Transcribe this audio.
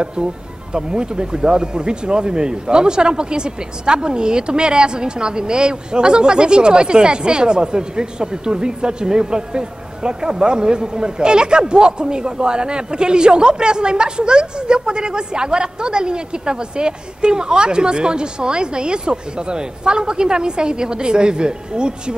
Tá muito bem cuidado por 29,5, tá? Vamos chorar um pouquinho esse preço. Tá bonito, merece o 29,5, mas vamos fazer 28,700. Vamos chorar bastante. Cliente Shop Tour, 27,5 para acabar mesmo com o mercado. Ele acabou comigo agora, né? Porque ele jogou o preço lá embaixo antes de eu poder negociar. Agora toda a linha aqui pra você tem ótimas CRV. Condições, não é isso? Exatamente. Fala um pouquinho pra mim, CRV, Rodrigo. CRV, última.